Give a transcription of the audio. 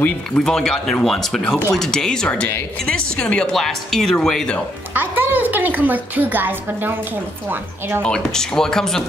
We've only gotten it once, but hopefully today's our day. This is going to be a blast either way, though. I thought it was going to come with two guys, but it only came with one. It only Well, it comes with